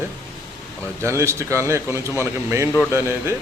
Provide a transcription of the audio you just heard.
మన journalist colony ఇక్కడ నుంచి మనకి మెయిన్ రోడ్ అనేది.